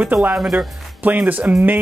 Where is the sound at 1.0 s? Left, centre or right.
Right.